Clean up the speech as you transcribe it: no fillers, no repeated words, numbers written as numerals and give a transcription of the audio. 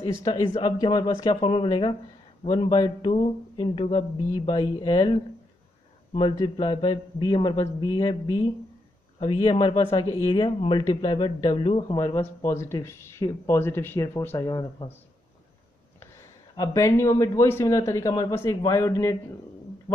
इस अब क्या हमारे पास क्या फॉर्मूला बनेगा, 1/2 इंटू का B by L multiply by B, हमारे पास बी है बी, अब ये हमारे पास आ गया area multiply by W, हमारे पास positive shear force आ गया हमारे पास। अब बेंडिंग मोमेंट वही सिमिलर तरीका, हमारे पास एक वाई ऑर्डिनेट।